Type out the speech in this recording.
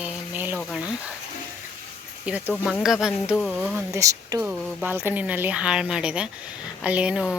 ಮೇಲೆ ಹೋಗೋಣ. ಇವತ್ತು ಮಂಗ ಬಂದು ಒಂದಿಷ್ಟು ಬಾಲ್ಕನಿನಲ್ಲಿ ಹಾಳು ಮಾಡಿದೆ. ಅಲ್ಲೇನು.